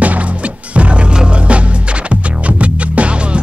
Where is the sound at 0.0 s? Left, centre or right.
Right.